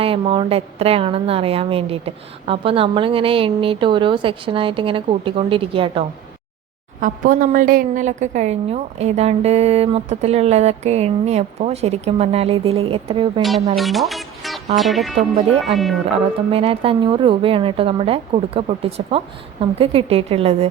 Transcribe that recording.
Amount എത്രയാണെന്ന് അറിയാൻ വേണ്ടിയിട്ട്. അപ്പോൾ നമ്മളിങ്ങനെ എണ്ണിയിട്ട് ഓരോ സെക്ഷനായിട്ട് ഇങ്ങനെ കൂട്ടിക്കൊണ്ടിരിക്കുക കേട്ടോ. അപ്പോൾ നമ്മളുടെ എണ്ണലൊക്കെ കഴിഞ്ഞു. ഏതാണ്ട് മൊത്തത്തിലുള്ളതൊക്കെ എണ്ണിയപ്പോൾ ശരിക്കും പറഞ്ഞാൽ ഇതിൽ എത്ര രൂപയുണ്ടെന്നറിയുമോ? 69,500, 69,500 രൂപയാണ് കേട്ടോ നമ്മുടെ കുടുക്ക പൊട്ടിച്ചപ്പോൾ നമുക്ക് കിട്ടിയിട്ടുള്ളത്.